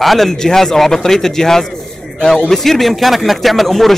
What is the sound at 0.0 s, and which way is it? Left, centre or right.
Speech, centre.